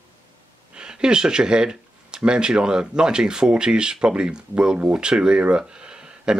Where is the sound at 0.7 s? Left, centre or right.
Centre.